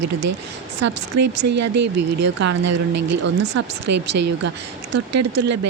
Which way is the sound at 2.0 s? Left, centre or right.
Right.